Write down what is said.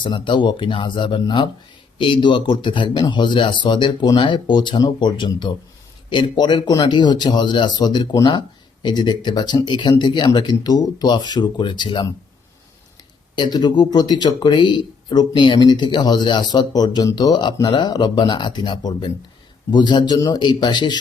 হাসানাতাও ওয়া কিনা আযাবান নার, এই দোয়া করতে থাকবেন হজরে আসওয়াদের কোনায় পৌঁছানো পর্যন্ত। এর পরের কোনাটি হচ্ছে হজরে আসওয়াদের কোনা। এই যে দেখতে পাচ্ছেন, এখান থেকে আমরা কিন্তু তোয়াফ শুরু করেছিলাম। এতটুকু প্রতি চক্করেই রুকনে ইয়ামিনী থেকে হজরে আসওয়াদ পর্যন্ত আপনারা রব্বানা আতিনা পড়বেন। বোঝার জন্য এই পাশে।